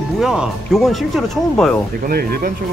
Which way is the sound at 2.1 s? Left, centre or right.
Right.